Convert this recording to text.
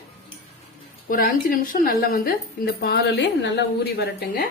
ஒரு 5 நிமிஷம் நல்லா வந்து இந்த பாலிலே நல்லா ஊறி வரட்டுங்க.